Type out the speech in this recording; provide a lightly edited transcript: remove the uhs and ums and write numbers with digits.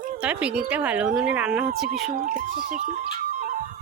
তবে পিকনিকটা ভালো, উনুনে রান্না হচ্ছে কি সুন্দর দেখতে।